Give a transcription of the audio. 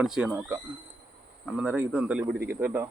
ചെയ്ത് നോക്കാം. നമ്മൾ നേരം ഇത് എന്തായാലും ഇവിടെ ഇരിക്കട്ടെ കേട്ടോ.